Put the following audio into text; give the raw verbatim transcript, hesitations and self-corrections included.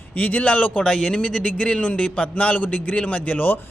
ఈ జిల్లాల్లో కూడా ఎనిమిది డిగ్రీల నుండి పద్నాలుగు డిగ్రీల మధ్యలో.